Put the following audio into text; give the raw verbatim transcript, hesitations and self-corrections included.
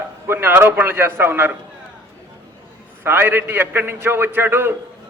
కొన్ని ఆరోపణలు చేస్తా ఉన్నారు. సాయిరెడ్డి ఎక్కడి నుంచో వచ్చాడు.